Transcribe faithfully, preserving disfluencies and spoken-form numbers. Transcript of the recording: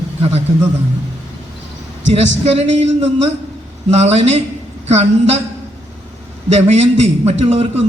കടക്കുന്നതാണ്. തിരസ്കരണിയിൽ നിന്ന് നളനെ കണ്ട ദമയന്തി മറ്റുള്ളവർക്കൊന്നും.